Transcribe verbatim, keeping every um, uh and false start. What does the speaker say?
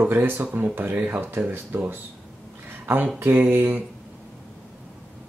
Progreso como pareja ustedes dos. Aunque.